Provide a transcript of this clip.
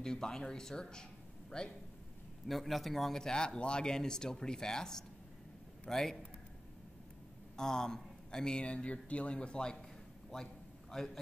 Do binary search, right? No, nothing wrong with that. Log n is still pretty fast, right? I mean, and you're dealing with like a